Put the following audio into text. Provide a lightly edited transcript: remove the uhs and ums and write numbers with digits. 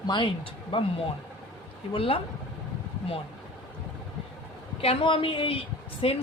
Mind বা মন। কি বললাম? মন। কেন আমি এই সেন্স